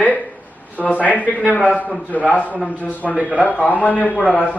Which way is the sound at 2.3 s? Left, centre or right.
Left.